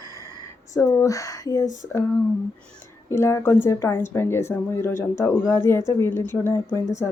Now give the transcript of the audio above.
So yes, ఇలా కొంతసేపు time spend చేసాము ఈరోజు అంతా. ఉగాది అయితే వీళ్ళింట్లోనే అయిపోయింది.